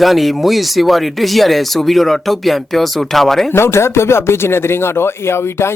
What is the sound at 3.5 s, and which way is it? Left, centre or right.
Speech, left.